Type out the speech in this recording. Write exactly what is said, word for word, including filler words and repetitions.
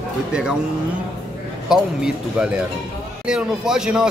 Fui pegar um palmito, galera. Menino, não foge não.